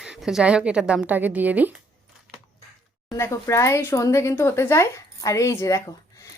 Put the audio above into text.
তো যাই হোক, এটার দামটা আগে দিয়ে দিই। দেখো প্রায় সন্ধে কিন্তু হতে যায়। আর এই যে দেখো।